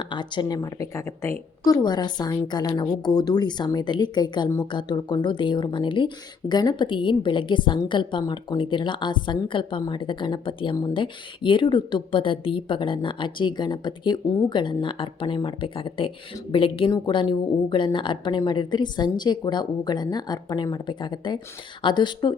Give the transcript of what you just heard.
ಆಚರಣೆ ಮಾಡಬೇಕಾಗತ್ತೆ. ಗುರುವಾರ ಸಾಯಂಕಾಲ ನಾವು ಗೋಧೂಳಿ ಸಮಯದಲ್ಲಿ ಕೈಕಾಲು ಮುಖ ತೊಳ್ಕೊಂಡು ದೇವ್ರ ಮನೇಲಿ ಗಣಪತಿ ಏನು ಬೆಳಗ್ಗೆ ಸಂಕಲ್ಪ ಮಾಡ್ಕೊಂಡಿದ್ದೀರಲ್ಲ, ಆ ಸಂಕಲ್ಪ ಮಾಡಿದ ಗಣಪತಿಯ ಮುಂದೆ 2 ತುಪ್ಪದ ದೀಪಗಳನ್ನು ಹಚ್ಚಿ ಗಣಪತಿಗೆ ಹೂಗಳನ್ನು ಅರ್ಪಣೆ ಮಾಡಬೇಕಾಗತ್ತೆ. ಬೆಳಗ್ಗೆನೂ ಕೂಡ ನೀವು ಹೂಗಳನ್ನು ಅರ್ಪಣೆ ಮಾಡಿರ್ತೀರಿ, ಸಂಜೆ ಕೂಡ ಹೂಗಳನ್ನು ಅರ್ಪಣೆ ಮಾಡಬೇಕಾಗತ್ತೆ. ಆದಷ್ಟು.